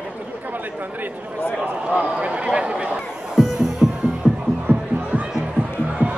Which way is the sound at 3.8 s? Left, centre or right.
Right.